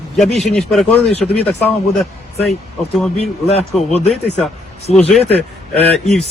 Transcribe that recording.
Я більше ніж переконаний, що тобі так само буде цей автомобіль легко водитися, служити і.